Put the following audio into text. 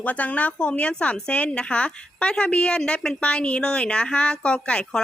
กระจังหน้าโครเมียม 3 เส้นนะคะ ป้ายทะเบียนได้เป็นป้ายนี้เลยนะ 5กไก่ค.